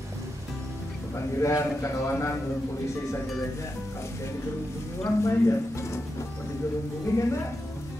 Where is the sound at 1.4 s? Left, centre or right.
Left.